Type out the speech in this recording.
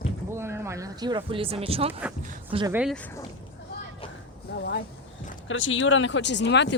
Було нормально. Так, Юра поліз за м'ячом, вже виліз. Давай. Коротше, Юра не хоче знімати.